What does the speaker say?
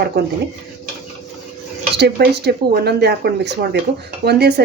ಮಾಡ್ಕೊತೀನಿ. Step by step ಒಂದೊಂದೇ ಹಾಕ್ಕೊಂಡು ಮಿಕ್ಸ್ ಮಾಡಬೇಕು. ಒಂದೇ ಸರಿ.